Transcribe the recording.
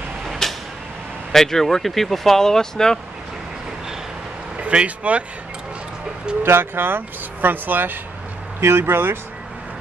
Hey Drew, where can people follow us now? Facebook.com/HealeyBrothers.